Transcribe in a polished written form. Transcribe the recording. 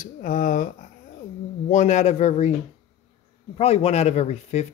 One out of every, probably one out of every 50.